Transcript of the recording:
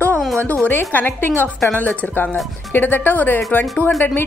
அவங்க வந்து ஒரே connecting of tunnel வச்சுருக்காங்க. கிட்டத்தட்ட ஒரு 200.